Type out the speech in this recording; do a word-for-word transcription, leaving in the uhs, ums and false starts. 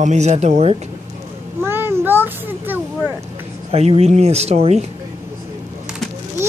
Mommy's at the work? My mom's at the work. Are you reading me a story?